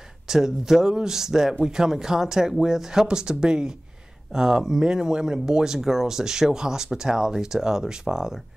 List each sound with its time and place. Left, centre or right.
0.3 s speech: centre